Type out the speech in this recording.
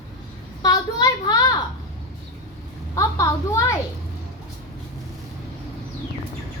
เป่าด้วยพ่อ พ่อเป่าด้วย